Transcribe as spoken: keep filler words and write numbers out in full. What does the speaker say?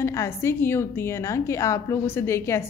ऐसी की होती है ना कि आप लोग उसे देख के ऐसे।